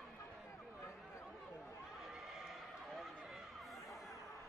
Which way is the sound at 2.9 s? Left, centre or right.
Centre.